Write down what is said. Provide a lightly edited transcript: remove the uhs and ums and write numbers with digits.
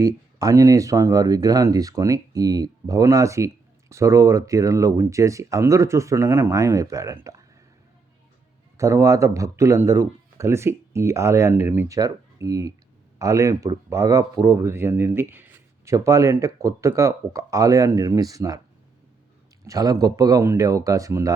ఆంజనేయ స్వామి వారి విగ్రహాన్ని తీసుకొని ఈ భవనాసి సరోవర తీరంలో ఉంచేసి అందరూ చూస్తుండగానే మాయమైపోయాడంట. తర్వాత భక్తులందరూ కలిసి ఈ ఆలయాన్ని నిర్మించారు. ఈ ఆలయం ఇప్పుడు బాగా పురోభివృద్ధి చెందింది. చెప్పాలి అంటే కొత్తగా ఒక ఆలయాన్ని నిర్మిస్తున్నారు. చాలా గొప్పగా ఉండే అవకాశం ఉంది.